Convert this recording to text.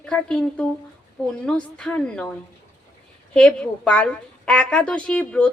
কিন্তু পুণ্যস্থান নয়। হে ভূপাল, একাদশী ব্রত।